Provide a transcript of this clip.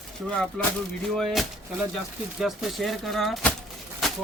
शिवाय आपला जो व्हिडिओ आहे त्याला जास्तीत जास्त शेअर करा.